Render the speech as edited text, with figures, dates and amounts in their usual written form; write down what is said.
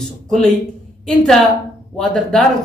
Kolley intaa waa dardaaran.